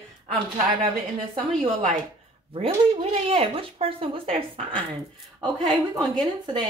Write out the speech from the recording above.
I'm tired of it. And then some of you are like, really? Where they at? Which person? What's their sign? Okay, we're going to get into that.